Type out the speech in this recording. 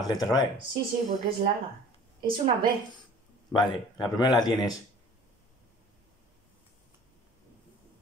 Letras, ¿vale? Sí, porque es larga. Es una B. Vale, la primera la tienes.